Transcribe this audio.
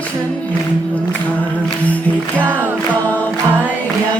ฉันเห็นหนทางให้ก้าวต่อไปอย่าง